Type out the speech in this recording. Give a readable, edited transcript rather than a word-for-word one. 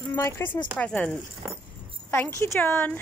My Christmas present. Thank you, John.